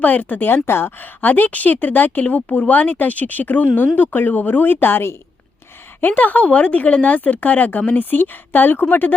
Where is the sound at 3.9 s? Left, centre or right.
Left.